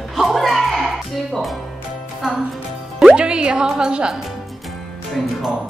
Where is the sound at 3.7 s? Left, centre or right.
Centre.